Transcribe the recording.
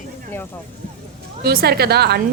చూసారు కదా.